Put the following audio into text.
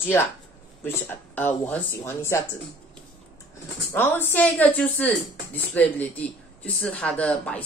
啦，which 我很喜欢一下子。然后下一个就是 displayability，就是它的摆。